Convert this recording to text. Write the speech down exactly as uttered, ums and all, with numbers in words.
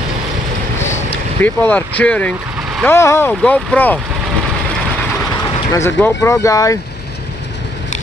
People are cheering. Oh, GoPro! There's a GoPro guy.